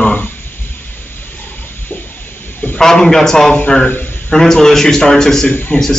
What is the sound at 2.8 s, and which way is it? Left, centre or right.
Speech, centre.